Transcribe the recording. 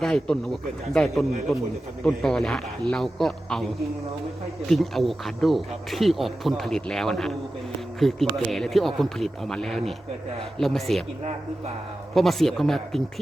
ได้ต้นตอแล้วฮะเราก็เอา กิ่งอะโวคาโดที่ออกผลผลิตแล้วนะ คือกิ่งแก่แล้วที่ออกผลผลิตออกมาแล้วเนี่ย เรามาเสียบ พอมาเสียบเข้ามากิ่งที่